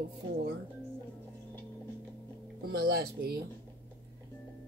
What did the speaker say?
4 from my last video.